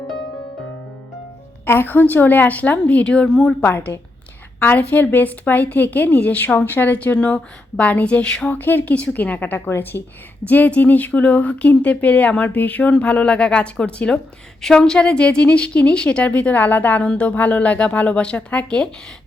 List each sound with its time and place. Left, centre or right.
1.6 s a woman's voice: left
4.6 s a woman's voice: left; by 8.4 s centre
8.4 s a woman's voice: left
10.4 s speech: left
17.0 s speech: left